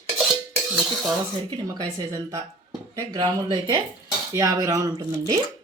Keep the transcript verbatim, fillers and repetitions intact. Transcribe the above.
మనకి పావు సరికి నిమ్మకాయ సైజ్ అంతా, అంటే గ్రాముల్లో అయితే యాభై గ్రాములు ఉంటుందండి.